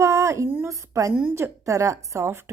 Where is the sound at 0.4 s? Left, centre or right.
Right.